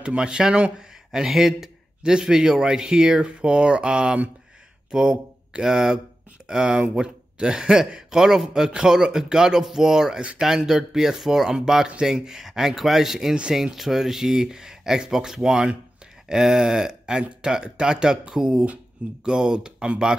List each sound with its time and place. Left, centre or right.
0.0 s a man's voice: right
0.7 s a man's voice: centre
13.3 s a man's voice: right
13.6 s speech: centre
16.3 s a sound: centre
17.2 s a man's voice: right